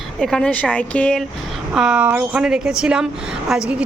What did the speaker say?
এখানে সাইকেল আর ওখানে রেখেছিলাম আজকে।